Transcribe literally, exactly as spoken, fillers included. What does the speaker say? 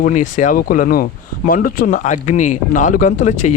సేవకులను మండుచున్న అగ్ని నాలుగంతలు చెయ్య.